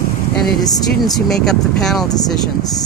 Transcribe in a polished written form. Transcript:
And it is students who make up the panel decisions.